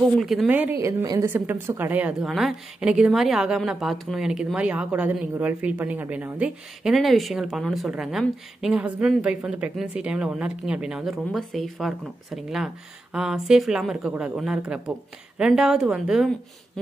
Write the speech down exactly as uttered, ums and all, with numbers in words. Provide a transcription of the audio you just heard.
உங்களுக்கு இதுமாரி எந்த எந்த சிம்டம்ஸும் கிடையாது, ஆனால் எனக்கு இது மாதிரி ஆகாமல் நான் பார்த்துக்கணும், எனக்கு இது மாதிரி ஆகக்கூடாதுன்னு நீங்கள் ஒரு வேளை ஃபீல் பண்ணீங்க அப்படின்னா வந்து என்னென்ன விஷயங்கள் பண்ணணும்னு சொல்கிறாங்க. நீங்கள் husband and wife வந்து ப்ரெக்னென்சி டைமில் ஒன்றா இருக்கீங்க அப்படின்னா வந்து ரொம்ப சேஃபாக இருக்கணும், சரிங்களா? சேஃப் இல்லாமல் இருக்கக்கூடாது ஒன்றா இருக்கிறப்போ. ரெண்டாவது வந்து.